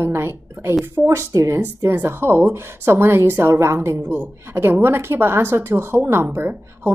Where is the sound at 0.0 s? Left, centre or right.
Right.